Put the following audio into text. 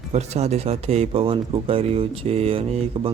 વરસાદ સાથે પવન ફૂંકાઈ રહ્યો છે. અનેક.